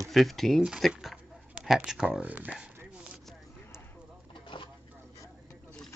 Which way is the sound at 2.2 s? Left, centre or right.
Right.